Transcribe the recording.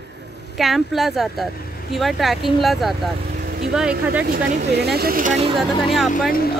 कॅम्पला जातात किंवा ट्रॅकिंगला जातात किंवा एखाद्या ठिकाणी फिरण्याच्या ठिकाणी जातात आणि आपण.